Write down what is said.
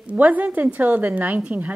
It wasn't until the 1900s.